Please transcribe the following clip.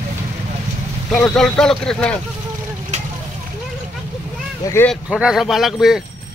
चलो चलो चलो कृष्णा। देखिए एक छोटा सा बालक भी।